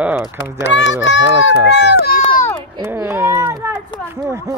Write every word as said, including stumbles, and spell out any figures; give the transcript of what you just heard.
Oh, it comes down like a little helicopter. Bravo! Yeah, that's what I'm.